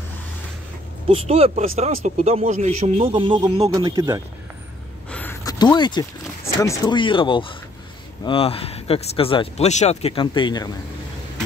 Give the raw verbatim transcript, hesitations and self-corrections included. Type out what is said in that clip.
Пустое пространство, куда можно еще много-много-много накидать. Кто эти сконструировал, а, как сказать, площадки контейнерные?